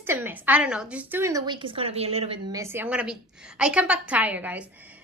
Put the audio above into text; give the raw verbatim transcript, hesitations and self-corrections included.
A mess. I don't know. Just during the week is gonna be a little bit messy. I'm gonna be, I come back tired, guys.